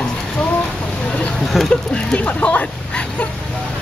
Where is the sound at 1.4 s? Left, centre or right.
Centre; by 3.3 s left.